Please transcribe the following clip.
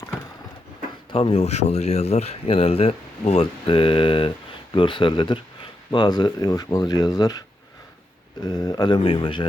Tam yoğuşmalı cihazlar genelde bu görseldedir. Bazı yoğuşmalı cihazlar alüminyum.